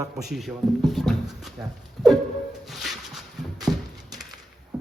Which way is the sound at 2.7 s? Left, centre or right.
Centre.